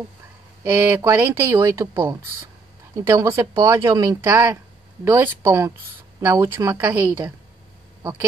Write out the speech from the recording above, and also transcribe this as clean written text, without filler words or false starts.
48 pontos. Então, você pode aumentar 2 pontos na última carreira, ok?